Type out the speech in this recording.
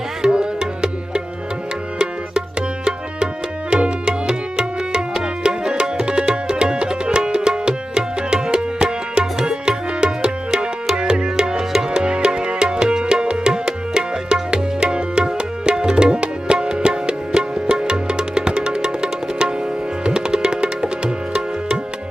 (no speech)